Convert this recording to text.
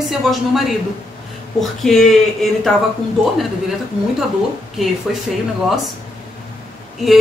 A voz do meu marido, porque ele tava com dor, né? Deveria estar com muita dor, porque foi feio o negócio. E